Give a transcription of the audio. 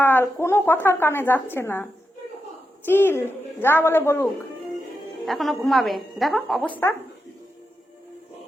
কোনো কথার কানে যাচ্ছে না। চিল, যা বলে বলুক, এখনো ঘুমাবে। দেখো অবস্থা।